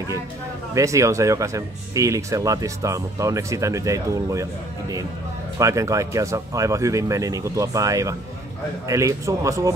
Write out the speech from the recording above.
Vesi on se, joka sen fiiliksen latistaa, mutta onneksi sitä nyt ei tullut. Ja niin kaiken kaikkiaan aivan hyvin meni niin kuin tuo päivä. Eli summa.